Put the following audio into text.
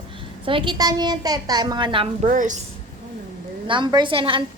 So, makikita nyo yan, teta, mga numbers. Numbers yan.